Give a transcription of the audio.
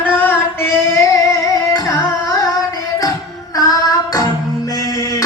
நானே நானே நன்னா. தன்னே.